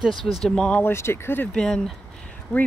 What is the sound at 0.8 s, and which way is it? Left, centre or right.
Speech, left.